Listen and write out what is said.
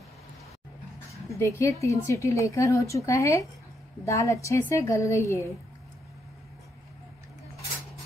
देखिए 3 सीटी लेकर हो चुका है, दाल अच्छे से गल गई है।